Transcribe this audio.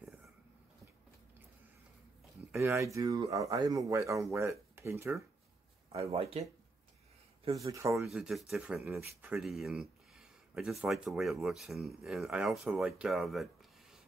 Yeah. And I am a wet on wet painter. I like it because the colors are just different and it's pretty, and I just like the way it looks, and I also like that.